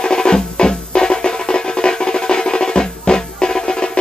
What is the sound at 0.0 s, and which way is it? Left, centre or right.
Music, left.